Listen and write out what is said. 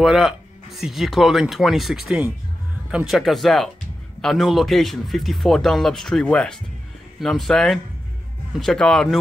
What up? CG Clothing 2016. Come check us out. Our new location, 54 Dunlop Street West. You know what I'm saying? Come check out our new